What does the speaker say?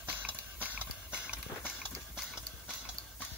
(no speech)